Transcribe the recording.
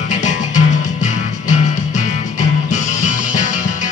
(no speech)